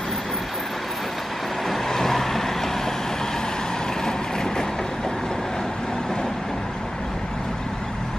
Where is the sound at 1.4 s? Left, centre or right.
Centre; by 6.5 s left.